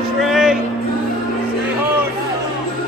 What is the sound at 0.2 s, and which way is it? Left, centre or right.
Music, centre.